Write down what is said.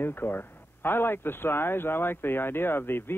New car. I like the size. I like the idea of the